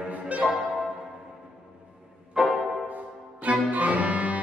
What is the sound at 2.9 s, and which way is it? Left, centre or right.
Music, right.